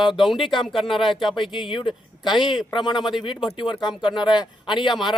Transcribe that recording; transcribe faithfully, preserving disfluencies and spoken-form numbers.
गौंडी काम करणार आहे, त्यापैकी ईट काही प्रमाणामध्ये वीट भट्टीवर काम करणार आहे आणि या महाराष्ट्र.